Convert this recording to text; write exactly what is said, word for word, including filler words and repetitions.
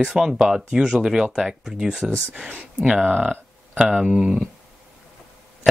This one, but usually Realtek produces uh, um,